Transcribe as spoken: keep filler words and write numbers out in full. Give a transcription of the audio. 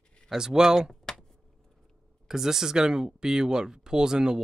as well, 'cause this is gonna be what pulls in the